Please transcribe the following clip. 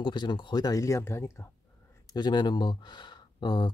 공급해주는 거의 다 1, 2암페어 하니까. 요즘에는 뭐.